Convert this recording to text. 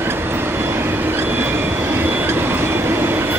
(no speech)